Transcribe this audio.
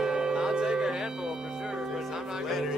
I'll take a handful for sure, but I'm not gonna.